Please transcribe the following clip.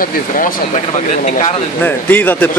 Αντιδράσατε, αυτό λίγο να μας πείτε, ναι. Ναι, τι είδατε.